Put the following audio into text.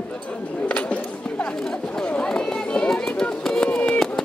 Allez, allez, allez, Sophie.